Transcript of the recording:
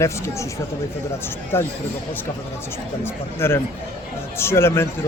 Przy Światowej Federacji Szpitali, którego Polska Federacja Szpitali jest partnerem. Trzy elementy.